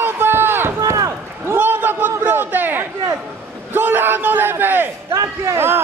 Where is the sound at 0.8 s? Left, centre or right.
Right.